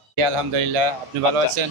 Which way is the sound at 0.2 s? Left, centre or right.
Right.